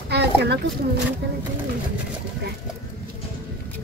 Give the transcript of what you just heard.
A los chamacos como no están haciendo, los van a comprar.